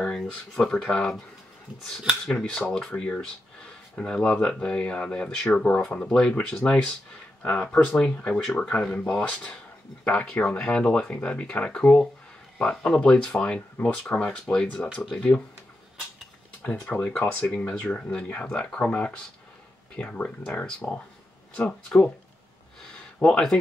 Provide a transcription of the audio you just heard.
Bearings, flipper tab. It's going to be solid for years. And I love that they have the Shirogorov on the blade, which is nice. Personally, I wish it were kind of embossed back here on the handle. I think that'd be kind of cool. But on the blade's fine. Most Chromax blades, that's what they do. And it's probably a cost-saving measure. And then you have that Chromax PM written there as well. So it's cool. Well, I think